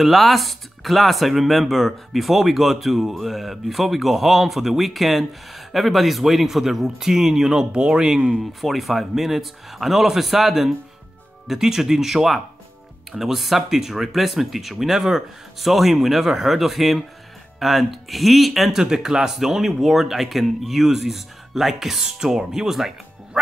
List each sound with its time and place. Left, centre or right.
0.0 s speech: centre
8.4 s speech: centre
23.3 s quack: centre